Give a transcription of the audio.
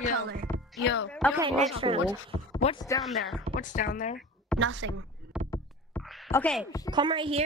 Color. Yo. Okay, next round. What's down there? What's down there? Nothing. Okay, come right here.